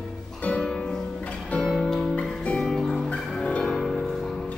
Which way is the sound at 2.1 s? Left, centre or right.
Left.